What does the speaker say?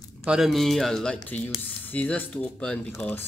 Pardon me, I like to use scissors to open because